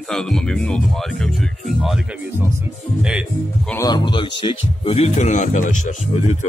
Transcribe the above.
Tanıdığıma memnun oldum. Harika bir çocuksun, harika bir insansın. Evet, konular burada bitecek. Ödül töreni arkadaşlar. Ödül töreni.